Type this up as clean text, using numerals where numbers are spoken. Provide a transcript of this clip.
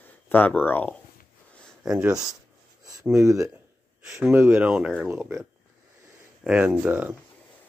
Fiberall and just smooth it on there a little bit. And